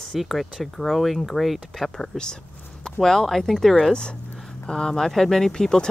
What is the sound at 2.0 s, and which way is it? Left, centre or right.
Speech, centre.